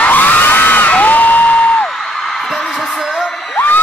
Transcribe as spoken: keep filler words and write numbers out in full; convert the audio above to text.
기다리셨어요?